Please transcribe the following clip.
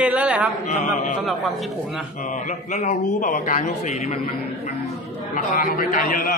แล้วแหละครับสำหรับความคิดผมนะ แล้วเรารู้เปล่าว่ากลางยกสี่นี่มัน ราคาเราไปไกลเยอะแล้ว